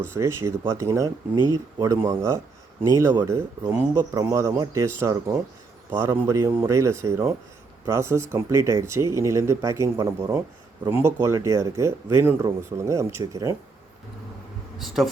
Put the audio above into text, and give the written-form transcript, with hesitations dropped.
சுரேஷ். இது பார்த்தீங்கன்னா நீர் வடுமாங்காய், நீலவடு ரொம்ப பிரமாதமாக டேஸ்ட்டாக இருக்கும். பாரம்பரிய முறையில் செய்கிறோம். ப்ராசஸ் கம்ப்ளீட் ஆகிடுச்சு. இன்னிலேருந்து பேக்கிங் பண்ண போகிறோம். ரொம்ப குவாலிட்டியாக இருக்குது. வேணுன்றவங்க சொல்லுங்கள், அமுச்சு வைக்கிறேன். ஸ்டஃப்.